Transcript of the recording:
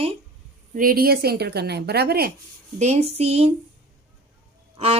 Radius enter करना है, बराबर है। Then scene.